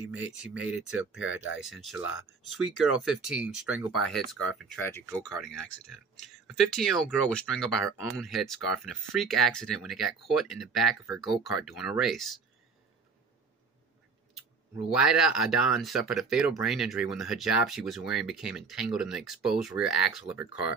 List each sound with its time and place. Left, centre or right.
0.1 s speech: centre
1.2 s speech: left
3.0 s speech: centre
14.9 s speech: centre